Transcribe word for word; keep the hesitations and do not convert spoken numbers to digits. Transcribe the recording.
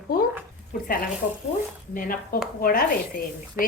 ఇప్పుడు శనగపప్పు, మినప్పప్పు కూడా వేసేయండి.